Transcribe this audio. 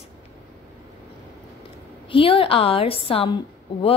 Here are some words.